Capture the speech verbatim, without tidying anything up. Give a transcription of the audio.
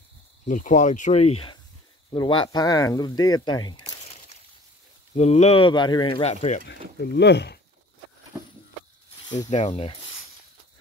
Little quality tree, little white pine, little dead thing. Little love out here ain't right, Pep. Little love. It's down there.